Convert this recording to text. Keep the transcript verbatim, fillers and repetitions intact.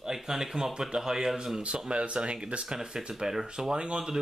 I kind of come up with the High Elves and something else, and I think this kind of fits it better. So what I'm going to do